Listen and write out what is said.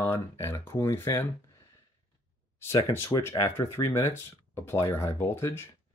On and a cooling fan. Second switch after 3 minutes, apply your high voltage.